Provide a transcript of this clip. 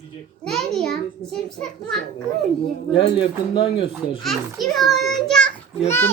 Ne diyor? Şimşek McQueen. Gel yakından göster şimdi. Eski bir oyuncak. Yakın.